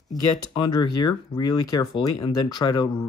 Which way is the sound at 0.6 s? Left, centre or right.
Centre.